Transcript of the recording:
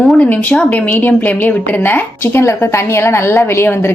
3 நிமிஷம் அப்படியே மீடியம் ஃப்ளேம்லயே விட்டுருந்தேன். சிக்கன்ல இருக்கிற தண்ணி எல்லாம் நல்லா வெளியே வந்திருக்கு.